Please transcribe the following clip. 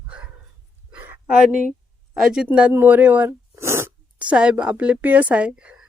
आणि अजितनाथ मोरेवर साहेब आपले PSI.